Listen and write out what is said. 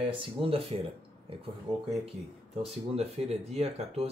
Segunda-feira, é que eu coloquei aqui. Então, segunda-feira é dia 14.